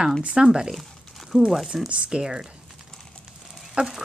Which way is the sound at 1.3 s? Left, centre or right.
Centre.